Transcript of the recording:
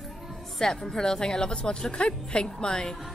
Set from Pretty Little Thing. I love it so much. Look how pink my